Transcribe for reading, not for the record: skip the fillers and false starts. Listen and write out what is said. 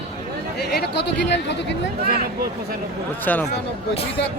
এটা কত কিনলেন? কত কিনলেন? 95। 95। দুই দাঁত।